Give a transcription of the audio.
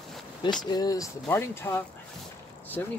This is the Mardingtop